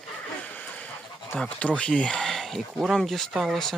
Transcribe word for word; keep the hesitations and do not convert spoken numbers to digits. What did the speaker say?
Так, трохи і курам дісталося.